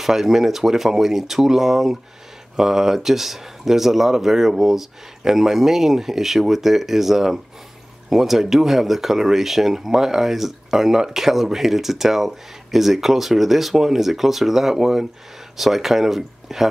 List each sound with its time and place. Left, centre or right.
0.0 s speech: centre